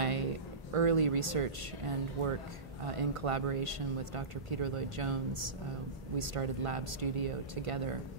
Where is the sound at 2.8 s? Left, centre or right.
Right.